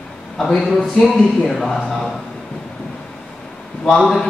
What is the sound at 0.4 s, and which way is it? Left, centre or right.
Speech, centre.